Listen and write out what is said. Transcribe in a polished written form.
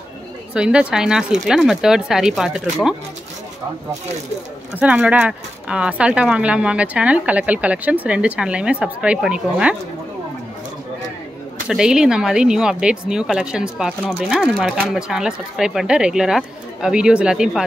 So இந்த China சில்கில் நம்ம third sari பார்த்துட்ருக்கோம். ஸோ நம்மளோட அசால்ட்டாக வாங்கலாம் வாங்க சேனல், கலக்கல் கலெக்ஷன்ஸ் ரெண்டு சேனலையுமே சப்ஸ்கிரைப் பண்ணிக்கோங்க. ஸோ டெய்லி இந்த மாதிரி new updates, new collections பார்க்கணும் அப்படின்னா அது மறக்காம நம்ம சேனலை சப்ஸ்கிரைப் பண்ணிட்டு ரெகுலராக வீடியோஸ் எல்லாத்தையும்.